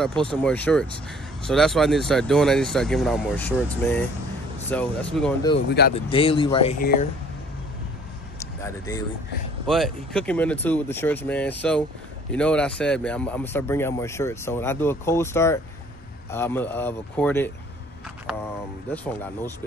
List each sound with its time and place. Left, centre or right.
0.0 s speech: centre
5.7 s speech: left
5.9 s speech: centre
8.4 s a sound: centre
9.7 s speech: centre